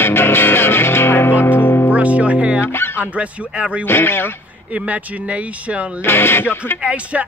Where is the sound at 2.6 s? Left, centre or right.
Left.